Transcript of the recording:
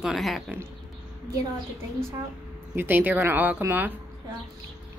Going to happen? Get all the things out. You think they're going to all come off? Yeah.